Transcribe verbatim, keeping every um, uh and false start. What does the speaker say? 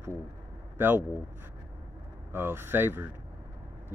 Beowulf, uh, favored.